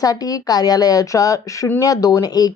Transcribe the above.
साठी कार्यालयाच्या 021.